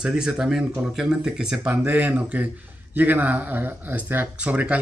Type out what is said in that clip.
Se dice también coloquialmente que se pandeen o que lleguen a sobrecalentar.